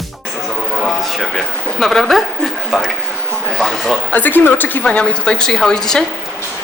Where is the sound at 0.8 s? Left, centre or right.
Centre.